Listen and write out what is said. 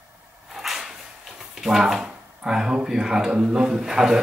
Wow. I hope you had a lovely, had a